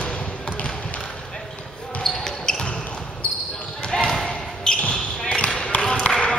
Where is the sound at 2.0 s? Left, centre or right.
Centre.